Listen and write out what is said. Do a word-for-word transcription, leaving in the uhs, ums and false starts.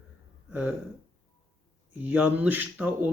E, yanlış da.